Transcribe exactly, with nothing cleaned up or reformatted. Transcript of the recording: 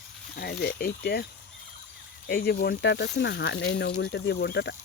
আর যে এইটা, এই যে বোনটাটা আছে না, এই নগুলটা দিয়ে বোনটাটা।